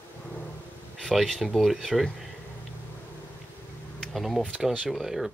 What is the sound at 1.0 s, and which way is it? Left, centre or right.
Speech, centre.